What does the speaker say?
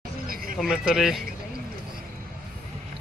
અમે અત્યારે.